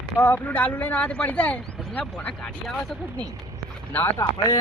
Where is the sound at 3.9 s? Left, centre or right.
Left.